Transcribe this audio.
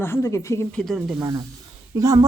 한두 개 피긴 피더는데만은 이거 한번.